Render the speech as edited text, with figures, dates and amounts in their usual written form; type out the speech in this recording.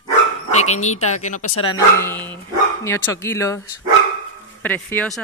Pequeñita, que no pesará ni 8 kilos. Preciosa.